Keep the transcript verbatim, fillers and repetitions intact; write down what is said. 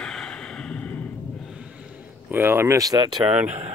Well, I missed that turn.